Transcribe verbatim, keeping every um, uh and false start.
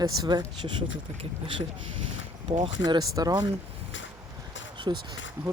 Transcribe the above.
С В, чи що це таке пише. Пахне ресторан. Щось.